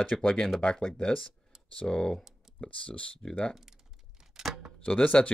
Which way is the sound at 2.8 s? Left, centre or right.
Left.